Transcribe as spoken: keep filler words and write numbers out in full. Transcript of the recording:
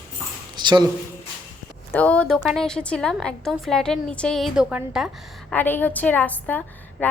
চলো। তো দোকানে এসেছিলাম, একদম ফ্ল্যাটের নিচেই এই দোকানটা। আর এই হচ্ছে রাস্তা।